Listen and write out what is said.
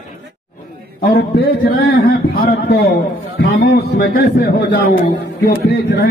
और बेच रहे हैं भारत को, खामोश मैं कैसे हो जाऊं कि वो बेच रहे।